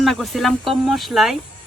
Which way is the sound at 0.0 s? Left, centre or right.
Centre.